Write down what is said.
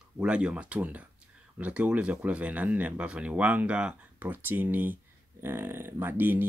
Ulaji wa matunda. Unatakiwa ule vyakula vya aina nne ambavyo ni wanga, protini, madini.